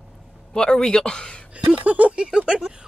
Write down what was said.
What are we going?